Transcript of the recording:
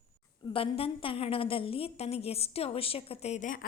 ಬಂದಂಥ ಹಣದಲ್ಲಿ ತನಗೆ ಎಷ್ಟು ಅವಶ್ಯಕತೆ ಇದೆ.